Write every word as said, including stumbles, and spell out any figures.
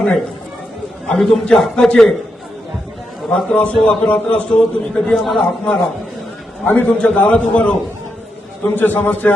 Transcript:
नाही. आम्ही तुमच्या हक्काचे. रात्र असो, अपरात्र असो, तुम्ही कधी आम्हाला हाक मारा, आम्ही तुमच्या दारात उभं राहू. तुमच्या समस्या.